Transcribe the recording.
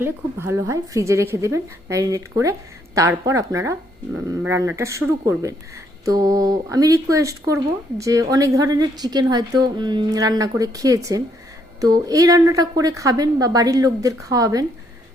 খুব ভালো হয়। ফ্রিজে রেখে দেবেন ম্যারিনেট করে, তারপর আপনারা রান্নাটা শুরু করবেন। তো আমি রিকোয়েস্ট করব যে অনেক ধরনের চিকেন হয়তো রান্না করে খেয়েছেন, তো এই রান্নাটা করে খাবেন বা বাড়ির লোকদের খাওয়াবেন।